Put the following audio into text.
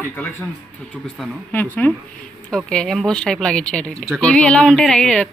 ఈ కలెక్షన్స్ చూపిస్తాను, చూసుకోండి. Okay, emboss type లాగా ఇచ్చారు ఇది. ఇవి ఎలా ఉంటాయి?